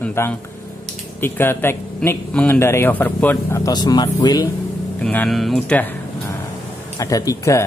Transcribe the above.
Tentang 3 teknik mengendarai hoverboard atau smart wheel dengan mudah. Nah, ada 3.